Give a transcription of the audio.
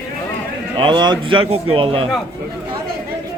Allah güzel kokuyor vallahi.